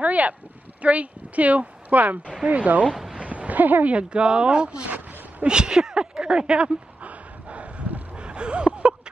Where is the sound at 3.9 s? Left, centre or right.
Right.